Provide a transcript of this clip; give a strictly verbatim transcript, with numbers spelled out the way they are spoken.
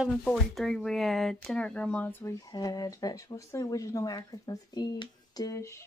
eleven forty-three, we had dinner at Grandma's. We had vegetable soup, which is normally our Christmas Eve dish.